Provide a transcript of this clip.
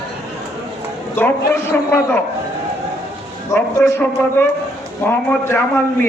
দপ্তর সম্পাদক মোহাম্মদ জামাল মিয়া।